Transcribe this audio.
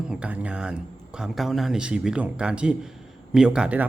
ของการงาน ความก้าวหน้าในชีวิตเรื่องของการที่ มีโอกาสได้รับ